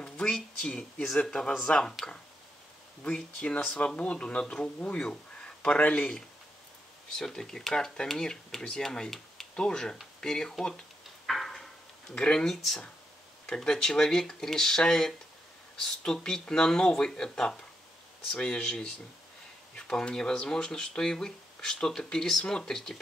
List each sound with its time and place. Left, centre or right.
0.0 s speech: centre
3.3 s speech: left
7.1 s speech: centre
11.2 s a sound: centre
12.2 s speech: centre
13.7 s speech: centre